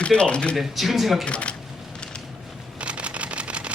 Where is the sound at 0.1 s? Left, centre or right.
Left.